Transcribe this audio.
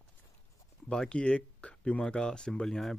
बाकी एक प्यूमा का सिंबल यहाँ है।